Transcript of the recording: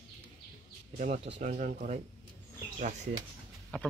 এটা মাত্র স্নান টান করাই রাখছি। আপনার।